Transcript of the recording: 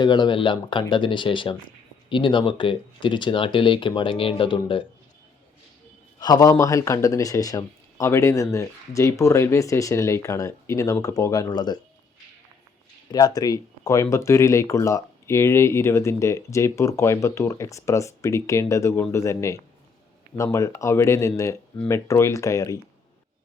കളുമെല്ലാം കണ്ടതിന് ശേഷം ഇനി നമുക്ക് തിരിച്ച് നാട്ടിലേക്ക് മടങ്ങേണ്ടതുണ്ട്. ഹവാ മഹൽ കണ്ടതിന് ശേഷം അവിടെ നിന്ന് ജയ്പൂർ റെയിൽവേ സ്റ്റേഷനിലേക്കാണ് ഇനി നമുക്ക് പോകാനുള്ളത്. രാത്രി കോയമ്പത്തൂരിലേക്കുള്ള 7:20-ന്റെ ജയ്പൂർ കോയമ്പത്തൂർ എക്സ്പ്രസ് പിടിക്കേണ്ടത് കൊണ്ട് തന്നെ നമ്മൾ അവിടെ നിന്ന് മെട്രോയിൽ കയറി.